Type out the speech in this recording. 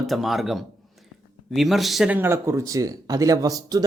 മാർഗം വിമർശനങ്ങളെക്കുറിച്ച് അതിലെ വസ്തുത.